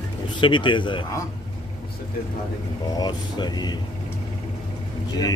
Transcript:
उससे भी तेज़ है। हाँ, उससे तेज धार है। बहुत सही जी।